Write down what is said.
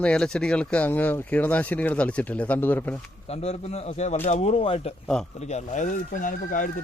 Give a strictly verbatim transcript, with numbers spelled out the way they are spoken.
ഏലച്ചെടികൾക്ക് അങ്ങ് കീടനാശിനികൾ തളിച്ചിട്ടില്ലേ തണ്ടുതുരപ്പന്? തണ്ടുതുരപ്പന് ഒക്കെ വളരെ അപൂർവമായിട്ട് ആ. തളിക്കാറില്ല. അതായത് ഇപ്പോൾ ഞാനിപ്പോൾ കായെടുത്തിട്ട്.